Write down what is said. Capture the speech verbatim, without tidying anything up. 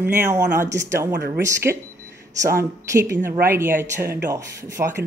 Now on, I just don't want to risk it, so I'm keeping the radio turned off if I can.